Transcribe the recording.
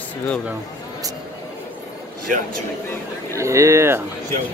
Seville, bro. Yeah.